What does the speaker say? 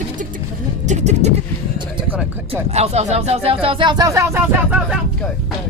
Got it, quick, go. Else, else, else, else, else, else, else, else, else, else, else, else, else. Go, go.